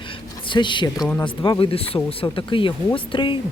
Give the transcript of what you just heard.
Це щедро у нас два види соусу. Отакий є гострий.